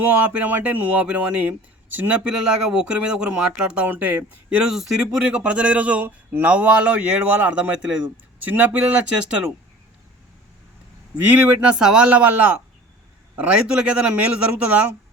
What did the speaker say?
ఆపినామంటే నువ్వు ఆపినావని చిన్నపిల్లలాగా ఒకరి మీద ఒకరు మాట్లాడుతూ ఉంటే ఈరోజు సిరిపూర్ యొక్క ప్రజలు ఈరోజు నవ్వాలో ఏడవాలో అర్థమవుతలేదు. చిన్నపిల్లల చేష్టలు, వీళ్ళు పెట్టిన సవాళ్ళ వల్ల రైతులకు ఏదైనా మేలు జరుగుతుందా?